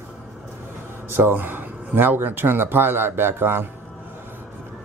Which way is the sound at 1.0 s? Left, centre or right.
Right.